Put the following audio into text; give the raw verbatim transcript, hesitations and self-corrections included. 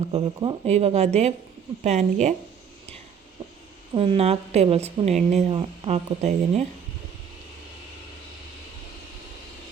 ಮಾಡ್ಕೋಬೇಕು. ಇವಾಗ ಅದೇ ಪ್ಯಾನ್ಗೆ ಒಂದು ನಾಲ್ಕು ಟೇಬಲ್ ಸ್ಪೂನ್ ಎಣ್ಣೆ ಹಾಕೋತಾ ಇದ್ದೀನಿ.